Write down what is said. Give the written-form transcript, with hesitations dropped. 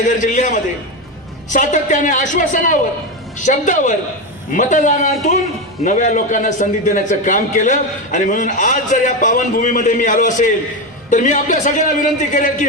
रायगड जिल्ह्यामध्ये सातत्याने आश्वासनावर, शब्दावर, मतदानातून नव्या लोकांना संधी देण्याचं काम केलं. आणि म्हणून आज जर या पावनभूमीमध्ये मी आलो असेल तर मी आपल्या सगळ्यांना विनंती करेल की.